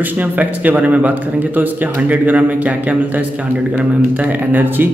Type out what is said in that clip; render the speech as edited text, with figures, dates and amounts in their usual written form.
Nutritional facts के बारे में बात करेंगे तो इसके 100 ग्राम में क्या क्या मिलता है। इसके 100 ग्राम में मिलता है एनर्जी।